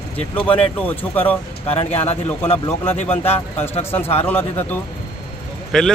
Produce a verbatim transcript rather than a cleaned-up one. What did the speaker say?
જેટલું બને એટલું ઓછું કરો, કારણ કે આનાથી લોકોના બ્લોક નથી બનતા, કન્સ્ટ્રક્શન સારું નથી થતું. પહેલે.